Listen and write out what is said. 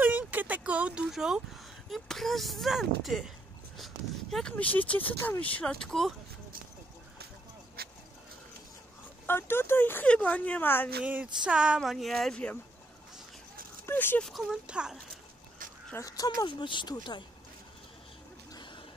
Choinkę taką dużą i prezenty. Jak myślicie, co tam jest w środku? A tutaj chyba nie ma nic, sama nie wiem. Piszcie w komentarzach, co może być tutaj.